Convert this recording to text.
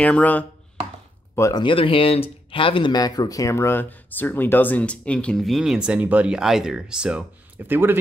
Camera. But on the other hand, having the macro camera certainly doesn't inconvenience anybody either. So if they would have